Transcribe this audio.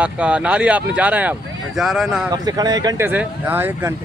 नहा लिया आपने, जा रहे हैं आप? जा रहा है ना। कब से खड़े हैं? 1 घंटे से? हाँ, 1 घंटे।